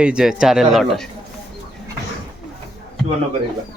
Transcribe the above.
এই যে চারের লট। 54 করে এগুলো।